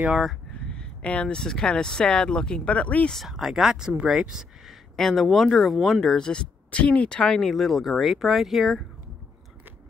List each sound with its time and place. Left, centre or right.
0.1 s speech: centre
0.5 s speech: centre
3.3 s speech: centre
4.9 s speech: centre
6.1 s speech: centre